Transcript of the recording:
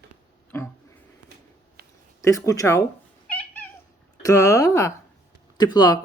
О. Ти скучав? Та. Ти плакав.